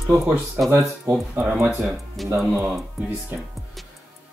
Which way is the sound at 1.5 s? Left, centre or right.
Centre.